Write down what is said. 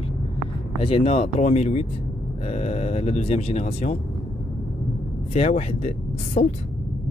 هادي عندنا 3008 la deuxième génération، فيها واحد الصوت.